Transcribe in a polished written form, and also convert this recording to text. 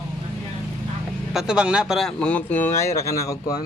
Patubang na para mangungayo ra ka na kog kuan.